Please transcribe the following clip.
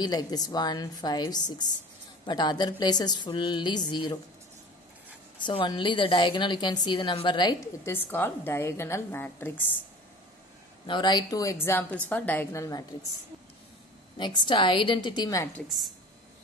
Like this 1, 5, 6, but other places fully 0. So only the diagonal, you can see the number, right? It is called diagonal matrix. Now write two examples for diagonal matrix. Next, identity matrix.